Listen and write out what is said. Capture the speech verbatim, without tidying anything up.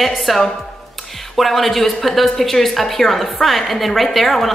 So what I wanna do is put those pictures up here on the front, and then right there I wanna